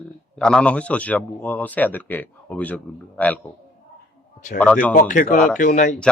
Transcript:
আনানো হয়েছে, ওসি সাহেব বলছে এদেরকে অভিযোগ দায়ের করার আচ্ছা, এদের জন্য। পক্ষে কোনো কেউ নাই?